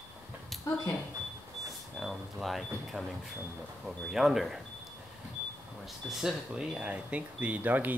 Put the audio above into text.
Okay. Sounds like coming from over yonder. More specifically, I think the doggy